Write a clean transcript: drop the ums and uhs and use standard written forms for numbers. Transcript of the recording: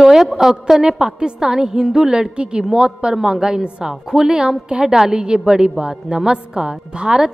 शोएब अख्तर ने पाकिस्तानी हिंदू लड़की की मौत पर मांगा इंसाफ, खुलेआम कह डाली ये बड़ी बात। नमस्कार। भारत।